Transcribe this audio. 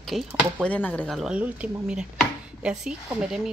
¿Ok? O pueden agregarlo al último, miren. Y así comeré mi